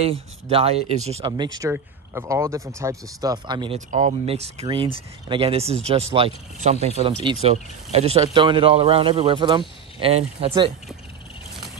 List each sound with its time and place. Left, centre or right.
0.0 s speech: centre